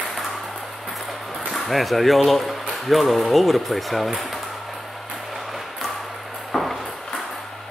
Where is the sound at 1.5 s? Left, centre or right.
Centre.